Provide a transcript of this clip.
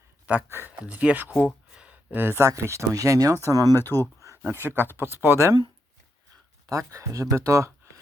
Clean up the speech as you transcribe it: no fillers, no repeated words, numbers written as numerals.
Tak z wierzchu zakryć tą ziemią, co mamy tu na przykład pod spodem. Tak, żeby to